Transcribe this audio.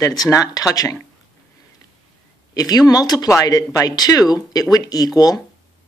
that it's not touching. If you multiplied it by 2, it would equal